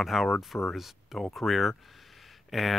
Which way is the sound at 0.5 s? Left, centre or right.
Left.